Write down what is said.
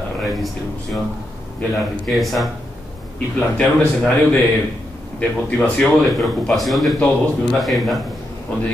Redistribución de la riqueza y plantear un escenario de motivación o de preocupación de todos, de una agenda donde.